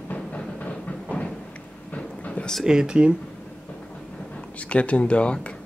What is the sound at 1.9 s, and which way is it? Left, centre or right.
Train, left.